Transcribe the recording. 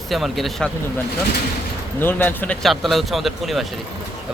মার্কেটের সাথে নূর ম্যানশন। নূর ম্যানশনের চারতলা হচ্ছে আমাদের পূর্ণিমা শাড়ি।